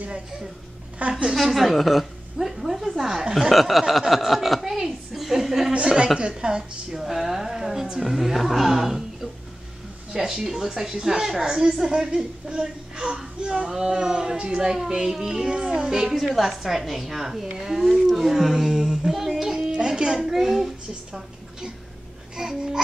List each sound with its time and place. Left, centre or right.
1.0 s a woman's voice: right
1.3 s a woman's voice: centre
5.7 s a sound: right
6.1 s speech: right
7.0 s a woman's voice: centre
16.1 s a woman's voice: centre
19.8 s a sound: centre
20.2 s a child's voice: centre
22.3 s babbling: centre